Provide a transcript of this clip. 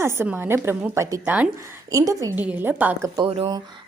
அட்டகாசமான ப்ரமோ பற்றி தான் இந்த வீடியோவில் பார்க்க போகிறோம்.